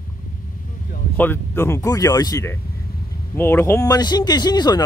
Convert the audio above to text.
これ、うん、空気は美味しいで。もう俺ほんまに真剣死にそうにな。